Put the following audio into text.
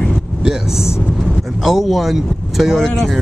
Yes. An 01 Toyota Camry.